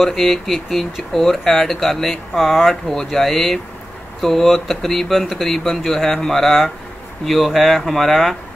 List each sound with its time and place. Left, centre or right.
0.0 s speech: centre